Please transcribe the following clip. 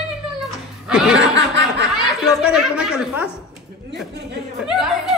Não, peraí, como é que ele faz?